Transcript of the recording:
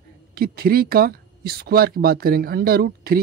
कि 3 का स्क्वायर की बात करेंगे, अंडर रूट 3।